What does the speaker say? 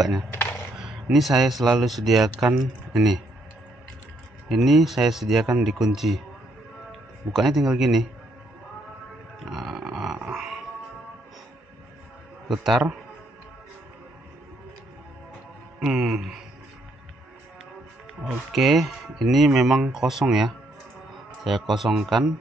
Ini saya selalu sediakan ini. Ini saya sediakan dikunci. Bukanya tinggal gini. Nah, putar. Oke, ini memang kosong ya. Saya kosongkan.